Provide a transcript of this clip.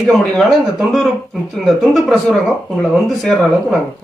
முடியலனாலும் இந்த துண்டு பிரசுரகம் உங்களை வந்து சேர்ற அளவுக்கு நாங்கள்.